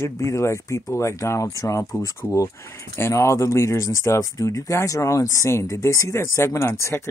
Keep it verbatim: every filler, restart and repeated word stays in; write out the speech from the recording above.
Should be to like people like Donald Trump, who's cool, and all the leaders and stuff. Dude, you guys are all insane. Did they see that segment on Tucker?